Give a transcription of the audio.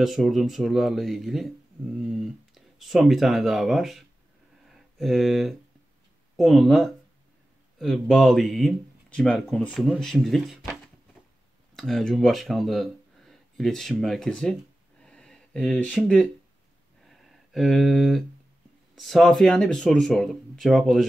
Sorduğum sorularla ilgili son bir tane daha var. Onunla bağlayayım CİMER konusunu şimdilik. Cumhurbaşkanlığı İletişim Merkezi. Şimdi safiyane bir soru sordum. Cevap alacağım.